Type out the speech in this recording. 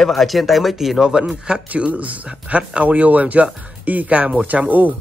Và ở trên tay mic thì nó vẫn khắc chữ H Audio em chưa? IK100U.